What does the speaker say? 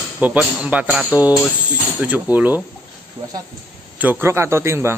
Bobot 470. 21. Jogrok atau timbang?